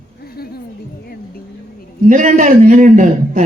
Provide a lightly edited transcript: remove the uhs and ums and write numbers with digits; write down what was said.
നിങ്ങൾ രണ്ടാളും.